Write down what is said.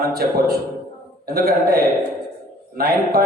మనం చెప్పొచ్చు. ఎందుకంటే 9.